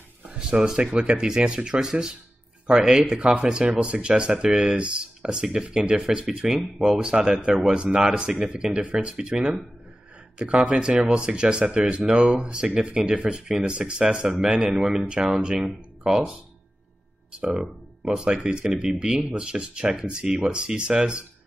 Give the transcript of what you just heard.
So let's take a look at these answer choices. Part A, the confidence interval suggests that there is a significant difference between. Well, we saw that there was not a significant difference between them. The confidence interval suggests that there is no significant difference between the success of men and women challenging calls. So most likely it's going to be B. Let's just check and see what C says.